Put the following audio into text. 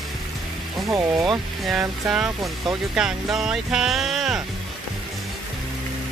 โอ้โห ยามเจ๊าฝนตกอยู่ก๋างดอยค่ะ